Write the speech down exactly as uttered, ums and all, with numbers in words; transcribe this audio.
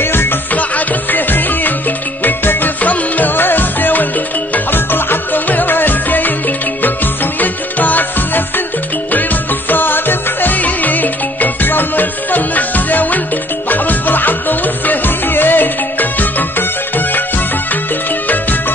الصعب السهيل ويطلب يصمم الساول حروف العطا والرسايل والاسم يقطع السلاسل ويرد الصعب السهيل ويصمم يصمم الجاول بحروف العطا والسهيل.